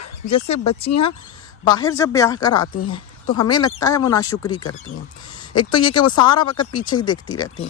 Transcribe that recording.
जैसे बच्चियाँ बाहर जब ब्याह कर आती हैं तो हमें लगता है वो नाशुक्री करती हैं। एक तो ये कि वो सारा वक्त पीछे ही देखती रहती हैं।